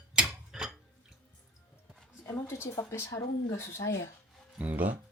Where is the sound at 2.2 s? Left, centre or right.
Left.